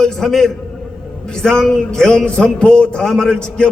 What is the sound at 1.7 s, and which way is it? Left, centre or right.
A man's voice, centre.